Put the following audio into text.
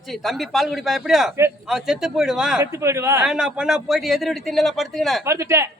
தம்பி பால் குடிப்பா எப்படியும் அவன் செத்து போயிடுவான். செத்து போயிடுவா. நான் என்ன பண்ணா போயிட்டு எதிர் வீட்டு திண்ணல படுத்துக்கினேன். படுத்துட்டேன்.